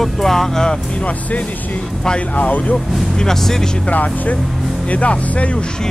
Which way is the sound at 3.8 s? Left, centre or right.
Left.